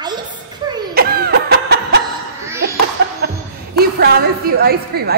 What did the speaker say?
Ice cream. He promised you ice cream.